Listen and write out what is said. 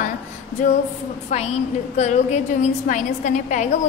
जो फाइंड करोगे, जो मीन्स माइनस करने पे आएगा, वो।